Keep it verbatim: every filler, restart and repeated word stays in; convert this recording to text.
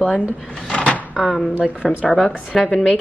Blend, um, like from Starbucks. And I've been making